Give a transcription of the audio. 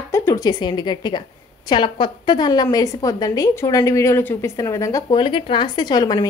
తుడిచేసేయండి గట్టిగా. చాలా కొత్త దానిలా మెరిసిపోద్దండి. చూడండి వీడియోలో చూపిస్తున్న విధంగా కోల్గేట్ రాస్తే చాలు మనం.